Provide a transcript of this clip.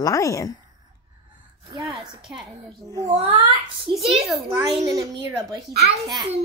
Lion. Yeah, it's a cat and there's a lion. What? He sees a lion in a mirror, but he's a cat.